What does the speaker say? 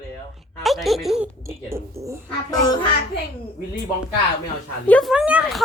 แล้วห้าแพร่งไม่ดูกูขี้เกียจดู ห้า เออห้าเพลง วิลลี่บองก้าไม่เอาชาลี ยูฟังเนี่ย